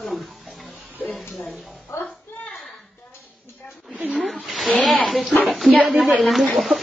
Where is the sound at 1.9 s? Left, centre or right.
Left.